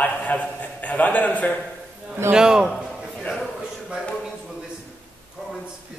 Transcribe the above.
Have I been unfair? No. If you have a question, by all means, we'll listen. Comments.